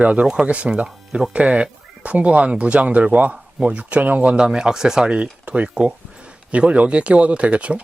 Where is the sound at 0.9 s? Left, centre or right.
Centre.